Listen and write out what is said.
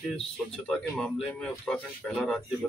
स्वच्छता के मामले में उत्तराखंड पहला राज्य।